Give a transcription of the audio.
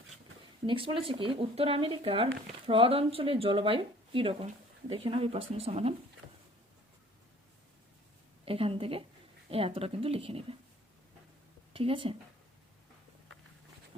Next বলেছে কি, উত্তর আমেরিকার হ্রদ অঞ্চলের জলবায়ু কীরকম? দেখে নাও এই প্রশ্নের সমাধান। এখান থেকে এই এতটা কিন্তু লিখে নেবে, ঠিক আছে?